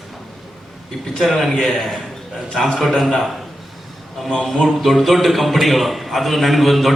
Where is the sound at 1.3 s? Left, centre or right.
Centre.